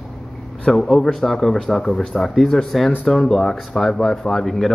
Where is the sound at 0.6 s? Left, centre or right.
Centre.